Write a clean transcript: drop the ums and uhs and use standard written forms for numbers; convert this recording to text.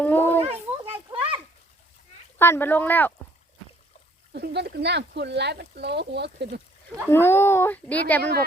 งู งูใหญ่ขึ้น ผ่านไปลงแล้ว มันน้ำขุ่นไหลมันโลหัวขึ้น งูดีแต่มันบก